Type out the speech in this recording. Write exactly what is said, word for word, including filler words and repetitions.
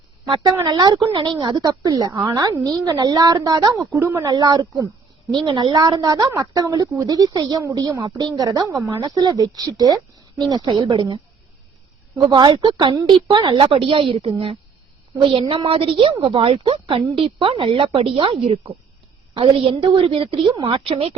மத்தவங்க நல்லா இருக்கும்னு நினைங்க, அது தப்பு இல்ல. ஆனா நீங்க நல்லா இருந்தாதான் உங்க குடும்பம் நல்லா இருக்கும். நீங்க நல்லா இருந்தாதான் மத்தவங்களுக்கு உதவி செய்ய முடியும் அப்படிங்கறத உங்க மனசுல வச்சுட்டு நீங்க செயல்படுங்க. உங்க வாழ்க்கை கண்டிப்பா நல்லபடியா இருக்குங்க. உங்க எண்ணம் மாதிரியே உங்க வாழ்க்கை கண்டிப்பா நல்லபடியா இருக்கும். அதுல எந்த ஒரு விதத்திலையும் மாற்றமே.